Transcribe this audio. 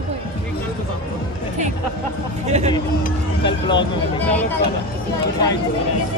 ठीक। कल ब्लॉग में मिलेंगे। चलो।